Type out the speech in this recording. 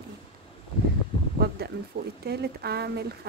وابدأ من فوق التالت اعمل.